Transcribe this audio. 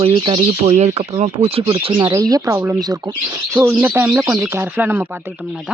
போய் கருகி போய் அதுக்கப்புறமா பூச்சி பிடிச்சி நிறைய ப்ராப்ளம்ஸ் இருக்கும். ஸோ இந்த டைமில் கொஞ்சம் கேர்ஃபுல்லாக நம்ம பார்த்துக்கிட்டோம்னா தான்.